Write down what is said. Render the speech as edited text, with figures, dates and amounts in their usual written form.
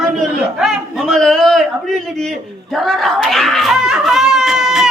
மாமா அப்படி இல்லடி.